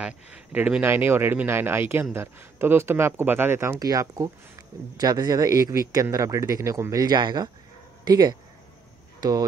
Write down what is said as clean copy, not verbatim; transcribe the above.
है Redmi 9A और Redmi 9i के अंदर। तो दोस्तों मैं आपको बता देता हूँ कि आपको ज़्यादा से ज़्यादा एक वीक के अंदर अपडेट देखने को मिल जाएगा, ठीक है। तो।